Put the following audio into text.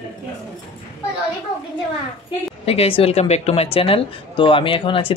Hey guys, welcome back to my channel. তো আমি এখন আছি।